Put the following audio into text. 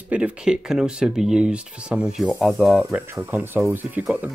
This bit of kit can also be used for some of your other retro consoles. If you've got the